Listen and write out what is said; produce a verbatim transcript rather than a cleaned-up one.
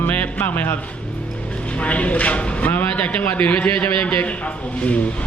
ไหมบ้างไหมครับ มาเยอะครับ มามาจากจังหวัดอื่นก็เยอะใช่ไหมยังเจ๊ก ครับผม